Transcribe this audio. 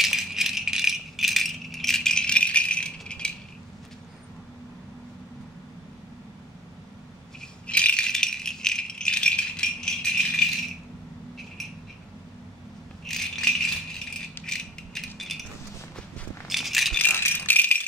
(no speech)